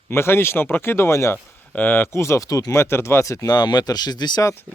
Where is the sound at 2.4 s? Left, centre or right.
Left.